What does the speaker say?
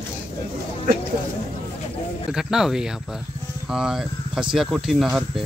घटना हुई यहाँ पर? हाँ, फसिया कोठी नहर पे।